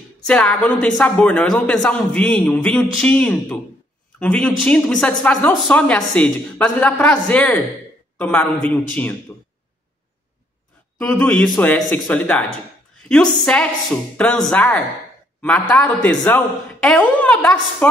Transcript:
Sei lá, água não tem sabor, né? Mas vamos pensar um vinho tinto. Um vinho tinto me satisfaz não só minha sede, mas me dá prazer tomar um vinho tinto. Tudo isso é sexualidade. E o sexo, transar, matar o tesão, é uma das formas.